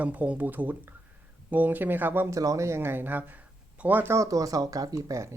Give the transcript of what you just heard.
ลำโพงบลูทูธ งงใช่ไหมครับว่ามันจะร้องได้ยังไงนะครับ เพราะว่าเจ้าตัว Soundcard V8